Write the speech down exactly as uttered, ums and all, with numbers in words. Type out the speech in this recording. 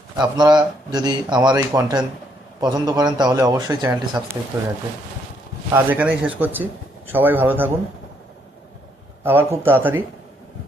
আপনারা যদি আমার এই কন্টেন্ট পছন্দ করেন, তাহলে অবশ্যই চ্যানেলটি সাবস্ক্রাইব করে রাখবেন। আজ এখানেই শেষ করছি। সবাই ভালো থাকুন। আবার খুব তাড়াতাড়ি।